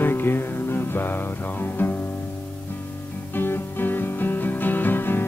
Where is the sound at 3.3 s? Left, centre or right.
Left.